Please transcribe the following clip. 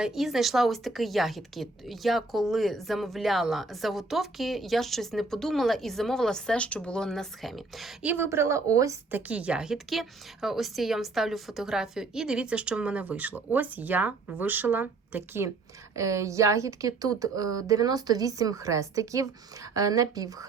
І знайшла ось такі ягідки. Я коли замовляла заготовки, я щось не подумала і замовила все, що було на схемі. І вибрала ось такі ягідки. Ось ці я вам ставлю фотографію. І дивіться, що в мене вийшло. Ось я вишила такі ягідки. Тут 98 хрестиків, напівхрестиків.